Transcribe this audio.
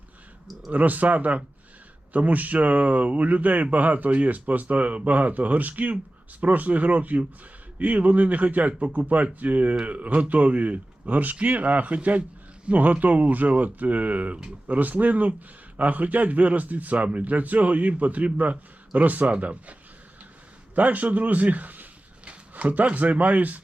розсада, тому що у людей багато є, просто багато горшків з прошлих років, і вони не хочуть покупати готові горшки, а хочуть, ну, готову вже от рослину, а хочуть виростити самі. Для цього їм потрібна розсада. Так що, друзі, отак займаюсь.